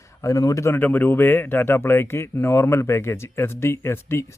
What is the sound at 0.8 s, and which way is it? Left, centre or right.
Speech, left.